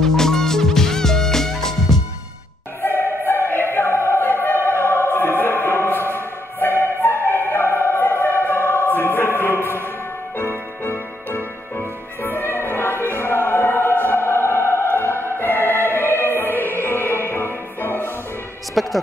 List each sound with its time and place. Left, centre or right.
0.0 s music: centre
2.8 s choir: left
3.7 s opera: left
10.3 s music: left
18.8 s a sound: centre